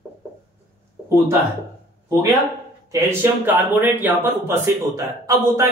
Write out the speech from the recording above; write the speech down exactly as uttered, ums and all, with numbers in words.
होता है। हो गया, कैल्शियम कार्बोनेट यहां पर उपस्थित होता है। अब होता है।